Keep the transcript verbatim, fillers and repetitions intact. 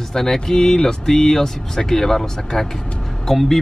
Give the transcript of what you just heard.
Están aquí, los tíos, y pues hay que llevarlos acá, que convivan.